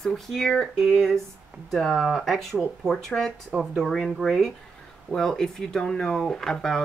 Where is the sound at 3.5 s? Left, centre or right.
Right.